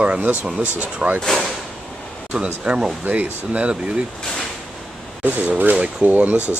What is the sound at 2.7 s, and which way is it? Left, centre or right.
Speech, right.